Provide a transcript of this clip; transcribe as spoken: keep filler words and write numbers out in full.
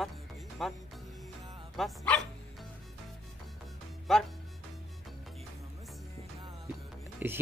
बार बार बार।